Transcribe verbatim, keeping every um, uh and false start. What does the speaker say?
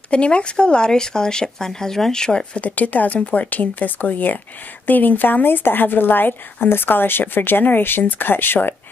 The New Mexico Lottery Scholarship Fund has run short for the two thousand fourteen fiscal year, leaving families that have relied on the scholarship for generations cut short.